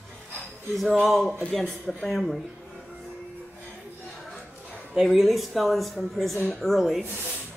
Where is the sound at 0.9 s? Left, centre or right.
Centre.